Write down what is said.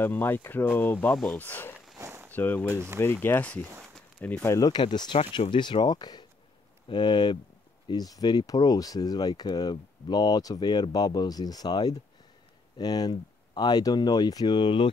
Micro bubbles, so it was very gassy. And if I look at the structure of this rock, it's very porous. It's like lots of air bubbles inside. And I don't know if you look.